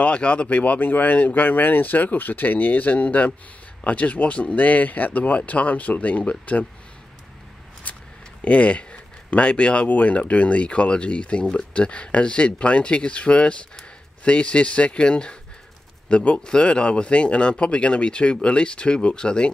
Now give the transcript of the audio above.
Like other people, I've been going round in circles for 10 years, and I just wasn't there at the right time, sort of thing. But yeah, maybe I will end up doing the ecology thing. But as I said, plane tickets first, thesis second, the book third, I would think, and I'm probably going to be at least two books, I think.